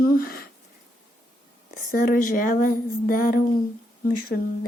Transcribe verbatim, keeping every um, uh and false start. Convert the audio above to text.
Все рожеве з деревом. Ну що.